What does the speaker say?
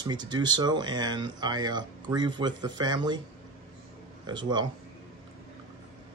Me to do so, and I grieve with the family as well.